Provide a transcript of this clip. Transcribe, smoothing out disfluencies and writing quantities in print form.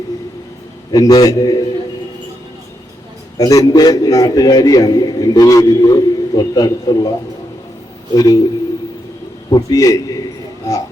അതെന്റെ നാട്ടുകാരിയാണ്. എന്റെ വീടിന്റെ തൊട്ടടുത്തുള്ള ഒരു കുട്ടിയെ.